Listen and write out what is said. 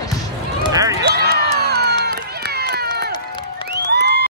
There you go.